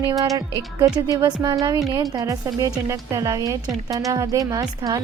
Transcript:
નિવારણ એક જ દિવસમાં લાવીને ધારાસભ્ય જનક તળાવિયાએ જનતાના હૃદયમાં સ્થાન.